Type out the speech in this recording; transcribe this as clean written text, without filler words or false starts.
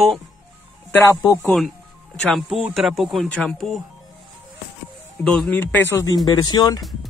Trapo con champú, trapo con champú. 2.000 pesos de inversión.